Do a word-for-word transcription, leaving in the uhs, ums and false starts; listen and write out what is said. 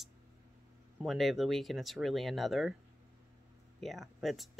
one day of the week and it's really another. Yeah, it's,